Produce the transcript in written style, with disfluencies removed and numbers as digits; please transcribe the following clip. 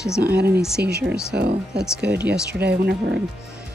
She's not had any seizures, so that's good. Yesterday, whenever